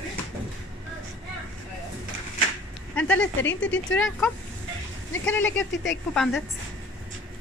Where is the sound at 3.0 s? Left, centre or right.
Centre.